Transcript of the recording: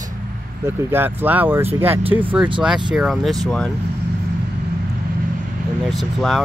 Look, we got flowers. We got 2 fruits last year on this one. And there's some flowers.